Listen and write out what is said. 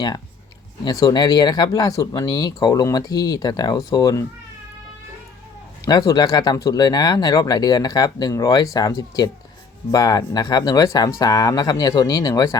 เนี่ยโซน area นะครับ ล่าสุดวันนี้เขาลงมาที่แถวๆโซน ล่าสุดราคาต่ำสุดเลยนะ ในรอบหลายเดือนนะครับ137 บาทนะครับ133นะครับเนี่ยโซนนี้